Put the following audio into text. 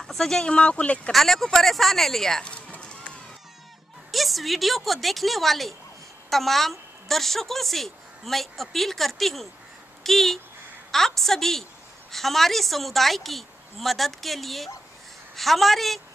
ᱥᱟᱹᱡᱟᱹᱭ ᱮᱢᱟᱣᱟᱠᱚ ᱞᱮᱠ ᱠᱟᱱᱟ᱾ ᱟᱞᱮ ᱠᱚ ᱯᱟᱨᱮᱥᱟᱱᱮᱫ ᱞᱮᱭᱟ᱾ इस वीडियो को देखने वाले तमाम दर्शकों से मैं अपील करती हूँ कि आप सभी हमारे समुदाय की मदद के लिए हमारे।